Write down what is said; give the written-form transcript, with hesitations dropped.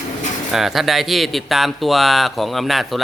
ท่านใดที่ติดตามตัวของอำนาจโซ